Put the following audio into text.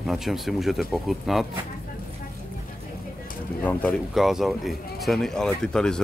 Na čem si můžete pochutnat. Abych vám tady ukázal i ceny, ale ty tady.